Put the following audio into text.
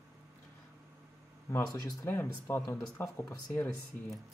Мы осуществляем бесплатную доставку по всей России.